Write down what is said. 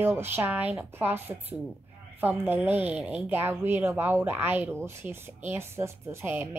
Shine prostitute from the land and got rid of all the idols his ancestors had made.